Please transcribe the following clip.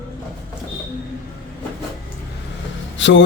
So.